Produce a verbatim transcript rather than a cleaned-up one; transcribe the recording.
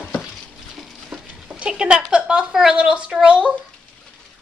Taking that football for a little stroll.